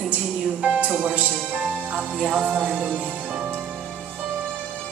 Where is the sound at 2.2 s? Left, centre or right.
Right.